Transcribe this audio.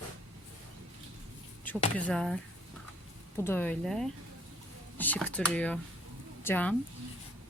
Çok güzel. Bu da öyle. Şık duruyor. Cam.